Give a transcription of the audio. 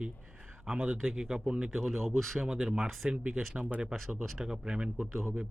আমাদের থেকে কাপড় নিতে হলে অবশ্যই আমাদের মার্সেন্ট বিকাশ নাম্বারে 510 টাকা পেমেন্ট করতে হবে।